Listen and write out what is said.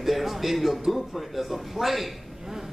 There's in your blueprint, there's a plan.